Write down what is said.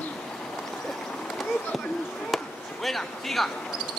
Buena, siga.